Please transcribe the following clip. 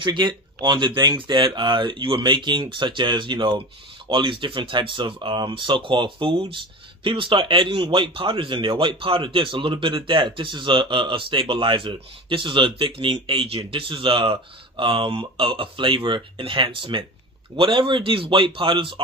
Intricate on the things that you were making, such as, you know, all these different types of so-called foods, people start adding white powders in there. White powder, this, a little bit of that. This is a stabilizer. This is a thickening agent. This is a flavor enhancement. Whatever these white powders